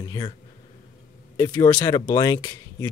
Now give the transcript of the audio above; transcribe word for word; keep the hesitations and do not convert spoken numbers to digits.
Here. If yours had a blank, you